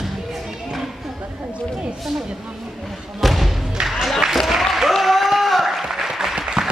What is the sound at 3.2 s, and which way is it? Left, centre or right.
Thump, centre.